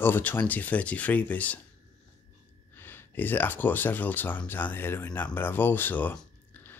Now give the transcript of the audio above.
Over 20, 30 freebies. I've caught several times down here doing that, but I've also